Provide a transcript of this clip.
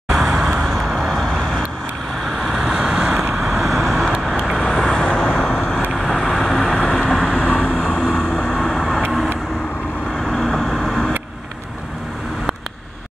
(no speech)